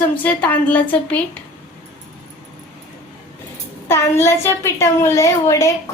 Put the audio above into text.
चमचे तांदळाचं पीठ. तांदळाच्या पिठामुळे वडे.